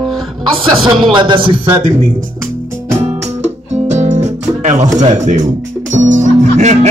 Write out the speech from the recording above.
Se essa mulher desse fé de mim, ela fedeu.